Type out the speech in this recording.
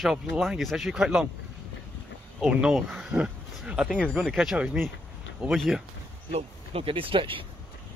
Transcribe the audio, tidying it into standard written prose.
Of line is actually quite long. Oh no, I think it's going to catch up with me over here. Look at this stretch.